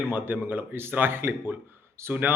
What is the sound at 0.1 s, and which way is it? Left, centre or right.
Speech, right.